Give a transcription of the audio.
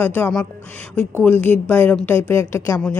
হয়তো আমার ওই কোলগেট বা এরম টাইপের একটা কেমন।